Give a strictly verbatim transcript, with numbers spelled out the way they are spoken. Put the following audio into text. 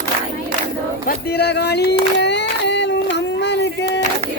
பத்திரகாளியேலும் அம்மனுக்கு.